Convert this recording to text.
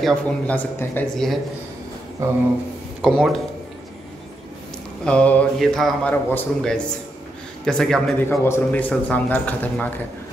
आप फ़ोन मिला सकते हैं गाइस। ये है कमोड और ये था हमारा वॉशरूम गाइस। जैसा कि आपने देखा वॉशरूम भी शानदार खतरनाक है।